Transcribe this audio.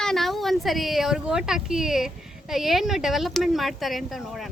ನಾವು ಒಂದ್ಸರಿ ಅವ್ರಿಗೆ ಓಟ್ ಹಾಕಿ ಏನು ಡೆವಲಪ್ಮೆಂಟ್ ಮಾಡ್ತಾರೆ ಅಂತ ನೋಡೋಣ.